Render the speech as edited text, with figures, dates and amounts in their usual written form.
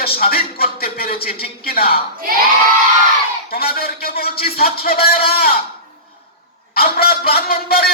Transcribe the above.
স্বাধীন করতে পেরেছি, ঠিক কিনা? তোমাদেরকে বলছি ছাত্র ভাইয়েরা, আমরা ব্রাহ্মণবাড়িয়া।